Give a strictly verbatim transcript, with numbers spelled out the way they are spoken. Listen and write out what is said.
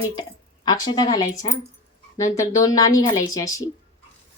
अक्षता घालायच्या, नंतर दोन नाणी घालायची अशी.